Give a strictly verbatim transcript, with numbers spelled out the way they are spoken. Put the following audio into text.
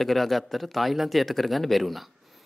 කරගත්තට තායිලන්තය යට කරගන්න බැරි වුණා.